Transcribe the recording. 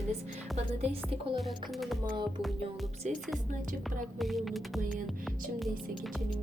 Bana destek olarak kanalıma abone olup zil sesini açık bırakmayı unutmayın. Şimdi ise geçelim.